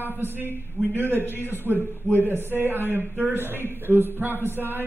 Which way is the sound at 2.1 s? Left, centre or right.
Right.